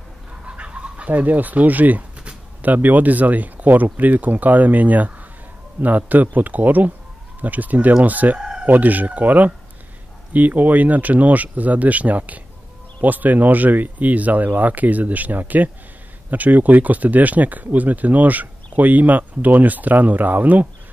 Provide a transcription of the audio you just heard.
Taj deo služi da bi odizali koru prilikom kalemljenja na T pod koru, znači s tim delom se odiže kora i ovo je inače nož za dešnjake. Postoje noževi i za levake i za dešnjake. Znači vi ukoliko ste dešnjak uzmete nož koji ima donju stranu ravnu.